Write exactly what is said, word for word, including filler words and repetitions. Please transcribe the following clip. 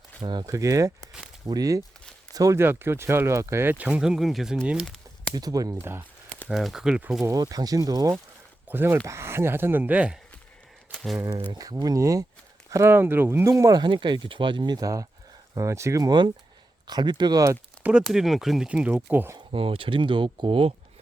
어, 그게 우리 서울대학교 재활의학과의 정성근 교수님 유튜버입니다. 어, 그걸 보고 당신도 고생을 많이 하셨는데 어, 그분이 하라는 대로 운동만 하니까 이렇게 좋아집니다. 어, 지금은 갈비뼈가 부러뜨리는 그런 느낌도 없고 어, 저림도 없고.